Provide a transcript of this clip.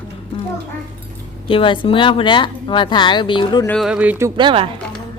คิดว่าสิเมื่อพุ่นแหล้วว่าถ่ายบิวรุ่นเออบิวจุบได้ป่ะ.